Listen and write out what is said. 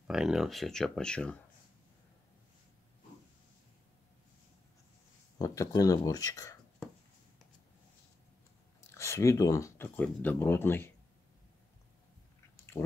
Поймем все, что почем. Вот такой наборчик. С виду он такой добротный.